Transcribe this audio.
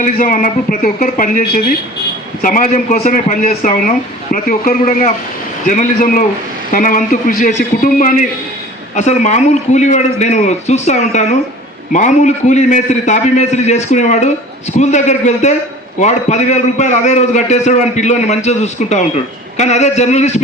Journalism అన్నప్పుడు ప్రతి ఒక్కరు పనిచేసేది సమాజం కోసమే పనిచేస్తూ ఉన్నాం. ప్రతి ఒక్కరు కూడా జర్నలిజంలో తన వంతు కృషి చేసి కుటుంబాన్ని, అసలు మామూలు కూలీవాడు నేను చూస్తూ ఉంటాను, మామూలు కూలీ మేస్త్రి తాపీ మేస్త్రి చేసుకునేవాడు స్కూల్ దగ్గరికి వెళ్తే వాడు 10,000 రూపాయలు అదే రోజు కట్టేస్తాడు, వాని పిల్లోని మంచిగా చూసుకుంటూ ఉంటాడు. కానీ అదే జర్నలిస్ట్.